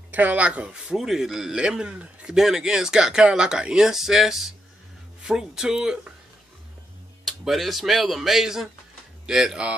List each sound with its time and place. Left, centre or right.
0.1 s speech: right; by 5.9 s centre
7.2 s speech: centre